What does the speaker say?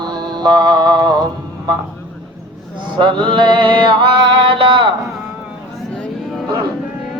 আল্লাহুম্মা সাল্লি আলা।